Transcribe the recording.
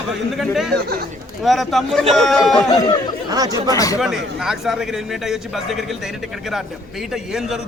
ఎందుకంటే వారి తమ్ముళ్ళు చెప్పండి, నాకు సార్ దగ్గర ఎలిమినేట్ అయ్యి వచ్చి బస్ దగ్గరికి వెళ్ళి డైరెక్ట్ ఇక్కడికి రావట్లేదు. బయట ఏం జరుగుతుంది?